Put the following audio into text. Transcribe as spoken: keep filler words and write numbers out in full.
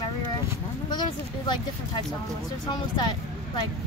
Everywhere. But there's like different types of homeless. There's homeless that like.